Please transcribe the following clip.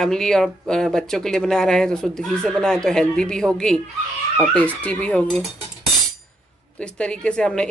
Family और बच्चों के लिए बना रहे हैं तो शुद्ध घी से बनाएं तो हेल्दी भी होगी और टेस्टी भी होगी। तो इस तरीके से हमने।